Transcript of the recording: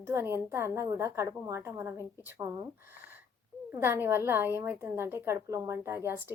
అని ఎంత అన్నా కూడా కడుపు మాట మనం వినిపించుకోము. దానివల్ల ఏమవుతుందంటే కడుపులో మంట, గ్యాస్ట్రిక్.